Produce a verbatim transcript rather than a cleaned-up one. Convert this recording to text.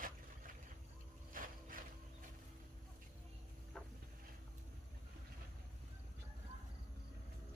(no speech)